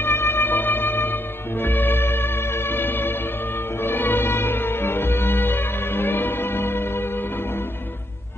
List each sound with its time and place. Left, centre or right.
0.0 s music: left